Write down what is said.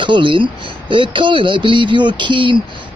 Colin. Colin, I believe you're a keen